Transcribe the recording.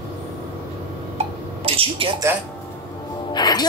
Did you get that? We